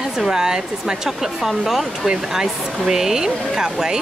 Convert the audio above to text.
Has arrived. It's my chocolate fondant with ice cream. Can't wait.